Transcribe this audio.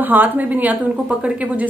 हाथ में भी नहीं आते, उनको पकड़ के वो जिस